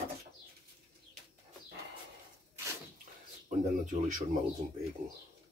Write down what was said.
Und dann natürlich schon mal unseren Bacon.